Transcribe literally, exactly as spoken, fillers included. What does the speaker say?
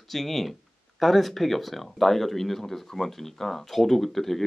특징이 다른 스펙이 없어요. 나이가 좀 있는 상태에서 그만두니까 저도 그때 되게.